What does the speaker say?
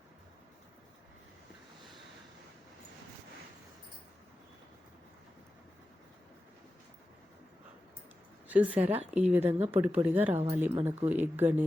చూసారా, ఈ విధంగా పొడి పొడిగా రావాలి మనకు ఎగ్ అనేది.